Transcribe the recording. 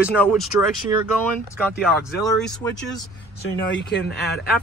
Know which direction you're going. It's got the auxiliary switches, so you know you can add.